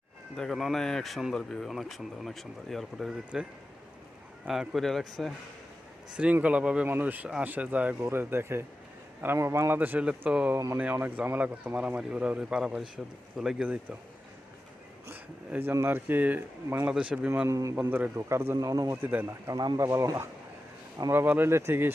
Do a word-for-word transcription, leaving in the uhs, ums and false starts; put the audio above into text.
দেখুন অনেক সুন্দর ভিউ, অনেক সুন্দর, অনেক সুন্দর। এয়ারপোর্টের ভিতরে করে রাখছে, শৃঙ্খলাভাবে মানুষ আসে যায়, ঘুরে দেখে। আর আমার বাংলাদেশে হইলে তো মানে অনেক ঝামেলা করতো, মারামারি ওরা ওরে পারাপারি তো লেগে যেত। এই জন্য আর কি বাংলাদেশে বিমানবন্দরে ঢোকার জন্য অনুমতি দেয় না, কারণ আমরা ভালো না। আমরা ভালো হইলে ঠিকই।